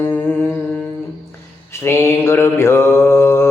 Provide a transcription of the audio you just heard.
Sri குருப்யோ.